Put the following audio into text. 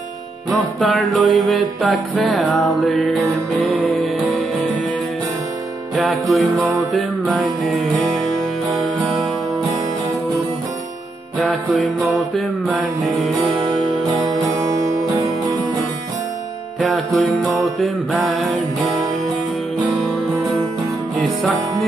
Náttarlívið tað kvelir meg. Tak ímóti mær nú. Tak ímóti mær nú. Tak ímóti mær nú. Eg sakni.